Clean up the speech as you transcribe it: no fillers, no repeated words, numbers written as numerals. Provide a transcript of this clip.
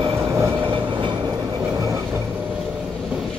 (no speech)